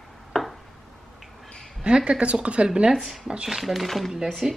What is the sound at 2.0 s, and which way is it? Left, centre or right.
Speech, right.